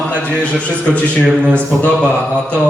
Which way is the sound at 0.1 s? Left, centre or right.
Left.